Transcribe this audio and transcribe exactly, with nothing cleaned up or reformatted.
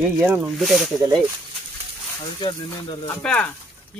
ಏನೋ ನುಂಗ್ಬಿಟ್ಟೈತೆ. ಅದಕ್ಕೆ ಅದು ನಿನ್ನೆಯಿಂದ. ಅಪ್ಪ.